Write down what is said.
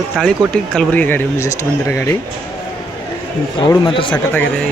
ತಾಳಿಕೋಟೆ ಕಲಬುರಗಿ ಗಾಡಿ ಒಂದು ಜಸ್ಟ್ ಬಂದಿರೋ ಗಾಡಿ. ಕ್ರೌಡ್ ಮಾತ್ರ ಸಖತ್ತಾಗಿದೆ.